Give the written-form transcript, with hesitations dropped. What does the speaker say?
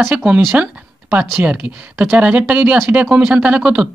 সে commission পাচ্ছে আর কি। তো 4000 টাকা যদি 80 টাকা কমিশন, তাহলে কত?